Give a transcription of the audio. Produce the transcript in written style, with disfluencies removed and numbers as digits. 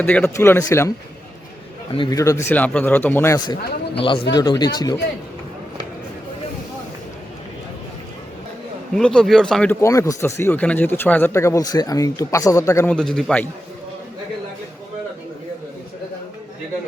দিকে একটা চুলা নিয়েছিলাম, আমি ভিডিওটা দিছিলাম, আপনাদের হয়তো মনে আছে, আমার লাস্ট ভিডিওটা ওইটাই ছিল। মূলত ভিউয়ার্স আমি একটু কমে খুঁজতেছি, ওইখানে যেহেতু 6000 টাকা বলছে, আমি একটু 5000 টাকার মধ্যে যদি পাই।